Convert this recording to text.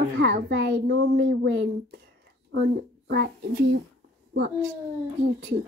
Of how they normally win on, like, if you watch YouTube.